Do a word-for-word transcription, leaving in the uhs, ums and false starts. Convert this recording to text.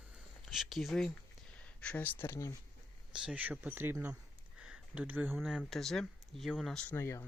Шківи, шестерні, все, що потрібно до двигуна М Т З, є у нас в наявності.